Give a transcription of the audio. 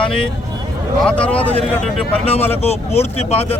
కానీ ఆ తర్వాత జరిగినటువంటి పరిణామాలకు పూర్తి బాధ్యత.